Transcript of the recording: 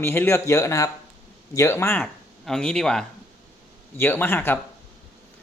มีให้เลือกเยอะนะครับ เยอะมาก เอางี้ดีกว่า เยอะมากครับ